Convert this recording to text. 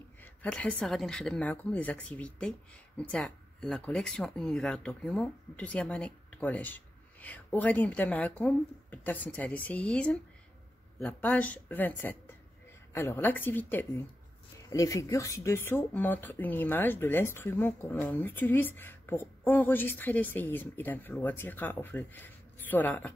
في هذه الحصة غادي نخدم معكم les activités نتاع la collection Univers Documents deuxième année collège، وغادي نبدا معكم بالدرس نتاع les séismes، la page 27. Alors, l'activité 1. Les figures ci-dessous montrent une image de l'instrument que l'on utilise pour enregistrer les séismes. إذا في الوثيقة أو في الصورة.